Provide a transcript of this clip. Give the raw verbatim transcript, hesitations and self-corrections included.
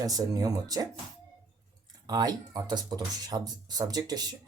নিয়ম হচ্ছে আই, অর্থাৎ প্রথম সাবজেক্ট এসছে।